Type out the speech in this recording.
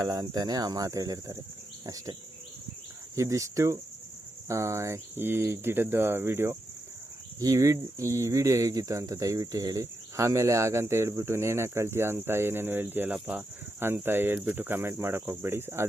ಅಂತಲೇ ಆ ಮಾತು ಹೇಳಿರ್ತಾರೆ ಅಷ್ಟೇ. ಇದಿಷ್ಟು ಈ ಗಿಡದ ವಿಡಿಯೋ. ಈ ವಿಡಿಯೋ ಹೇಗಿತ್ತು ಅಂತ ದಯವಿಟ್ಟು ಹೇಳಿ. ಆಮೇಲೆ ಹಾಗಂತ ಹೇಳ್ಬಿಟ್ಟು ನೇಣು ಕಳ್ತೀಯ ಅಂತ ಏನೇನು ಹೇಳ್ತೀಯಲ್ಲಪ್ಪ ಅಂತ ಹೇಳ್ಬಿಟ್ಟು ಕಮೆಂಟ್ ಮಾಡೋಕೆ ಹೋಗ್ಬೇಡಿ.